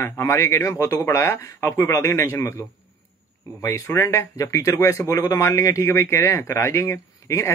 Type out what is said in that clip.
हमारी अकेडमी में बहुतों को पढ़ाया, आपको भी पढ़ा देंगे, टेंशन मत लो। भाई स्टूडेंट है, जब टीचर को ऐसे बोलेगा तो मान लेंगे ठीक है भाई कह रहे हैं करा ही देंगे। लेकिन।